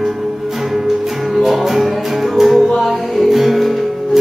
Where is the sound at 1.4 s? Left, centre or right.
Centre.